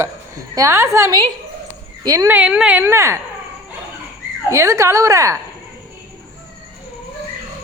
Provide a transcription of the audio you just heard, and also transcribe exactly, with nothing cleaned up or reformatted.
யா சாமி, என்ன என்ன என்ன, எதுக்கு அழுவுற?